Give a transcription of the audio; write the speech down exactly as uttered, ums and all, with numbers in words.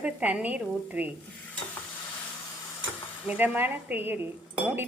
தண்ணீர் ஊற்றி மிதமான தீயில் மூடி.